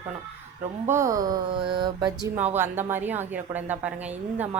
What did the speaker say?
இருக்கணும். ரொம்ப பஜ்ஜி மாவு அந்த மாதிரியும் ஆகிடக்கூடாது. இந்த பாருங்கள், இந்த மாதிரி.